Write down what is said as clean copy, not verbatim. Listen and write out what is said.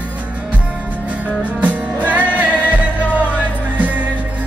Nee, nooit meer.